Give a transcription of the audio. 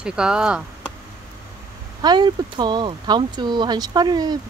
제가 화요일부터 다음 주 한 18일.